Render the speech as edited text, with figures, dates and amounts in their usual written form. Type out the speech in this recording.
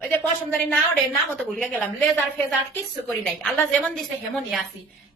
ওই যে পশম জানি না ওড়ে না মতো ভুলে গেলাম, লেজার ফেজার কিচ্ছু করি নাই, আল্লাহ যেমন দিছে হেমনই আছি।